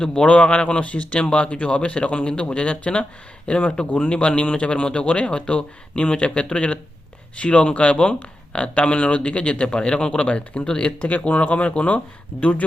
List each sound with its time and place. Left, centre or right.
0.0 s speech: left